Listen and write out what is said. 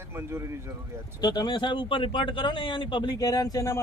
મંજૂરીની જરૂરિયાત છે. તો તમે સાહેબ ઉપર રિપોર્ટ કરો ને, અહીંયાની પબ્લિક હેરાન છે એના.